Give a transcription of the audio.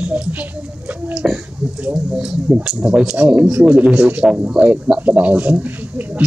ខ្ញុំអ្វីស្អែកសួរទៅរឿងប៉ងស្អែកដាក់បដ ாய் ទៅ។